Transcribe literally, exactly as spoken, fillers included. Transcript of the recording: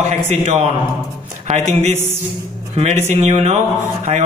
Hexitone. I think this medicine you know. I